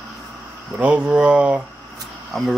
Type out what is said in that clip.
But overall, I'm gonna